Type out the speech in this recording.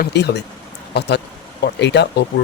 হতেই হবে, অর্থাৎ এইটা ও পুরো।